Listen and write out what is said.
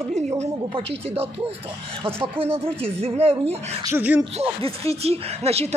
Блин, я уже могу почистить достоинство, а спокойно отвратить, заявляя мне, что Венцов без пяти, значит,